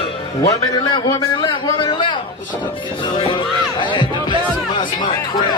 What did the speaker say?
1 minute left, 1 minute left, 1 minute left. I had to maximize my craft.